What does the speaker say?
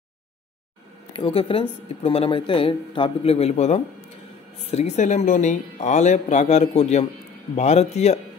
Okay friends, ఇప్పుడు మనమైతే టాపిక్లోకి వెళ్ళిపోదాం. శ్రీశైలంలోని ఆలయ ప్రాకార కూర్యం భారతీయ